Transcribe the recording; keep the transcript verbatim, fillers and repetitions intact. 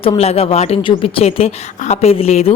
లాగా వాటిని చూపించి అయితే ఆపేది లేదు.